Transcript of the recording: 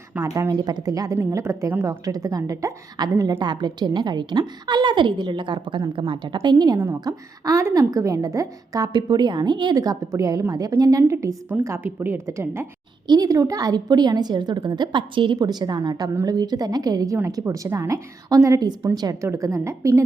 മാറ്റാൻ വേണ്ടി പറ്റത്തില്ല. അത് നിങ്ങൾ പ്രത്യേകം ഡോക്ടറെ അടുത്ത് കണ്ടിട്ട് അതിനുള്ള ടാബ്ലറ്റ് തന്നെ കഴിക്കണം. അല്ലാത്ത രീതിയിലുള്ള കറുപ്പൊക്കെ നമുക്ക് മാറ്റാം. അപ്പോൾ എങ്ങനെയാണെന്ന് നോക്കാം. ആദ്യം നമുക്ക് വേണ്ടത് കാപ്പിപ്പൊടിയാണ്. ഏത് കാപ്പിപ്പൊടി ആയാലും മതി. അപ്പോൾ ഞാൻ 2 ടീസ്പൂൺ കാപ്പിപ്പൊടി എടുത്തിട്ടുണ്ട്. ഇനി ഇതിലോട്ട് അരിപ്പൊടിയാണ് ചേർത്ത് കൊടുക്കുന്നത്. പച്ചരി പൊടിച്ചതാണ് കേട്ടോ. നമ്മൾ വീട്ടിൽ തന്നെ കഴുകി ഉണക്കി പൊടിച്ചതാണ്. 1.5 ടീസ്പൂൺ ചേർത്ത് കൊടുക്കുന്നുണ്ട്. പിന്നെ